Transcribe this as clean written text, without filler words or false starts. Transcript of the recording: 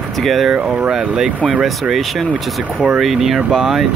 Together over at Lakepointe Restoration, which is a quarry nearby.